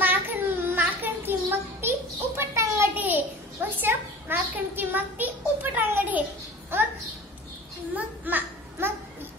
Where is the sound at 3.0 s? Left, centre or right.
Right.